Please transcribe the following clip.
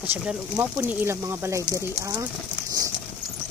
Masyadal mao po ni ilang mga balay diri ah.